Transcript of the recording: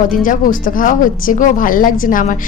কদিন যা পোস্ত খাওয়া হচ্ছে গো, ভাল লাগছে না আমার।